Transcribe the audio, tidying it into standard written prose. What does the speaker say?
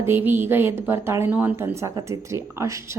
ದೇವಿ ಈಗ ಎದ್ದು ಬರ್ತಾಳೇನೋ ಅಂತ ಅನ್ಸಾಕತ್ತೈತ್ರಿ. ಅಷ್ಟು.